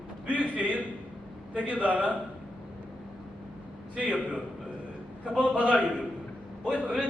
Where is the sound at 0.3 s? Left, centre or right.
Right.